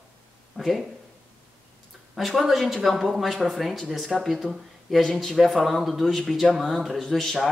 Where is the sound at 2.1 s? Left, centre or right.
Centre.